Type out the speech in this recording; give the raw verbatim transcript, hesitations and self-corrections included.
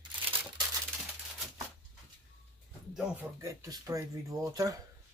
Don't forget to spray it with water.